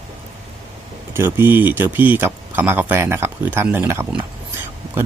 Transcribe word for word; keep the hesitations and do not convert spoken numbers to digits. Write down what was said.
เจอพี่เจอพี่กับขามากับแฟนนะครับ คือท่านหนึ่งนะครับผมนะ ก็